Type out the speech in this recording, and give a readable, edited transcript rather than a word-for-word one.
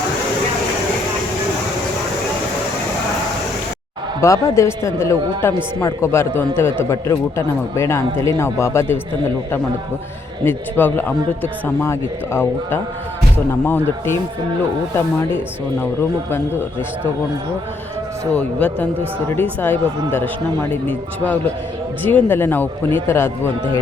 ಬಾಬಾ ದೇವಸ್ಥಾನದಲ್ಲಿ ಊಟ ಮಿಸ್ ಮಾಡ್ಕೋಬಾರ್ದು ಅಂತ ಇವತ್ತು ಭಟ್ರಿಗೆ ಊಟ ನಮಗೆ ಬೇಡ ಅಂತೇಳಿ ನಾವು ಬಾಬಾ ದೇವಸ್ಥಾನದಲ್ಲಿ ಊಟ ಮಾಡಿದ್ವು. ನಿಜವಾಗ್ಲೂ ಅಮೃತಕ್ಕೆ ಸಮ ಆಗಿತ್ತು ಆ ಊಟ. ಸೊ ನಮ್ಮ ಒಂದು ಟೀಮ್ ಫುಲ್ಲು ಊಟ ಮಾಡಿ, ಸೊ ನಾವು ರೂಮಿಗೆ ಬಂದು ರೆಸ್ಟ್ ತೊಗೊಂಡ್ವು. ಸೊ ಇವತ್ತಂತೂ ಶಿರಡಿ ಸಾಯಿಬಾಬನ ದರ್ಶನ ಮಾಡಿ ನಿಜವಾಗ್ಲೂ ಜೀವನದಲ್ಲೇ ನಾವು ಪುನೀತರಾದ್ವು ಅಂತ ಹೇಳಿ.